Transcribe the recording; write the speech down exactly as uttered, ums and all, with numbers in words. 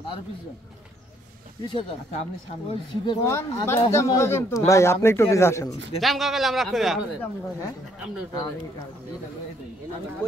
ভাই আপনি একটু পিছে আসেন।